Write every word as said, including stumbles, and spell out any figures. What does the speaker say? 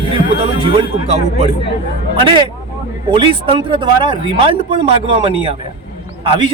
પોતાનું જીવન ટૂંકાવવું પડ્યું અને પોલીસ તંત્ર દ્વારા રિમાન્ડ પણ માગવામાં નહીં આવ્યા. આવી.